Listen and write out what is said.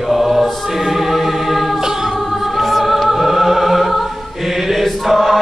All sing together. It is time.